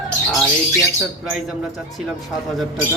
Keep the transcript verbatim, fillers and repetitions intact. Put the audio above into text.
আর এই পেয়ারটার প্রাইস আমরা চাচ্ছিলাম সাত হাজার টাকা।